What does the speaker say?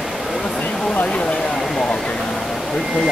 你個師傅睇住你啊！冇幕後勁啊！佢。